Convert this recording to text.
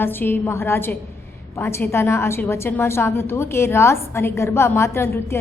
દાસજી મહારાજે પાંચેતાના આશીર્વચનમાં જણાવ્યું હતું કે રાસ અને ગરબા માત્ર નૃત્ય.